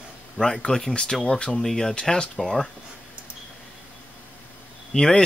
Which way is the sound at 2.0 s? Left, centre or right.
Left.